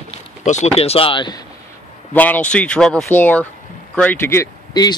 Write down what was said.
Let's look inside. Vinyl seats, rubber floor, great to get